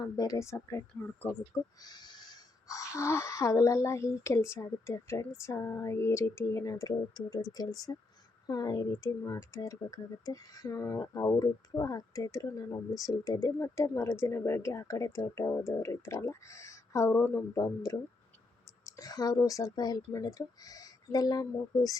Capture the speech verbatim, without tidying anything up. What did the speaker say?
ಬೇರೆ ಸಪ್ರೇಟ್ ಮಾಡ್ಕೋಬೇಕು. ಹಗಲೆಲ್ಲ ಈ ಕೆಲಸ ಆಗುತ್ತೆ ಫ್ರೆಂಡ್ಸ್. ಈ ರೀತಿ ಏನಾದರೂ ತೋಟದ ಕೆಲಸ ಈ ರೀತಿ ಮಾಡ್ತಾ ಇರಬೇಕಾಗತ್ತೆ. ಅವರಿಬ್ಬರು ಹಾಕ್ತಾಯಿದ್ರು, ನಾನು ಒಬ್ಬಳು ಸುಲ್ತಾಯಿದ್ದೆ. ಮತ್ತು ಮರುದಿನ ಬೆಳಗ್ಗೆ ಆ ಕಡೆ ತೋಟ ಹೋದವ್ರು ಇದ್ರಲ್ಲ, ಅವರೂ ಬಂದರು, ಅವರು ಸ್ವಲ್ಪ ಹೆಲ್ಪ್ ಮಾಡಿದರು. ಅದೆಲ್ಲ ಮುಗಿಸಿ.